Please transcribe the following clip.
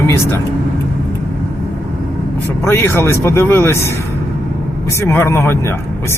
Міста. Що, проїхались, подивились. Усім гарного дня. Усім.